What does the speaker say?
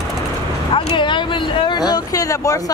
I get every little kid that works.